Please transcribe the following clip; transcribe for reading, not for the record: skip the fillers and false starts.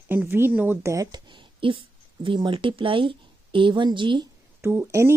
And we know that if we multiply A1G to any